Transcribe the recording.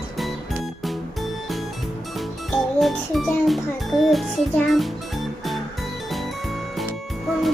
Eve götüreceğim, parka götüreceğim.